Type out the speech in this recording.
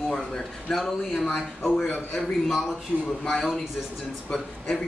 More alert. Not only am I aware of every molecule of my own existence, but every